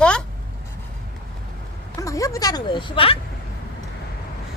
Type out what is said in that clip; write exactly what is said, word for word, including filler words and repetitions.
어? 한번 해보자는 거예요, 시방.